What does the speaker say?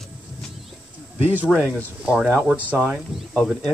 These rings are an outward sign of an